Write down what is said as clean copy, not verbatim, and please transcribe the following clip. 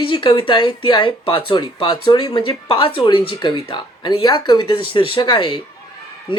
ही जी कविता आहे ती आहे पाचोळी. पाचोळी म्हणजे पाच ओळींची कविता आणि या कवितेचं शीर्षक आहे.